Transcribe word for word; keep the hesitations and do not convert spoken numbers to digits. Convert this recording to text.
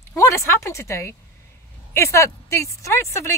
What has happened today is that these threats of legal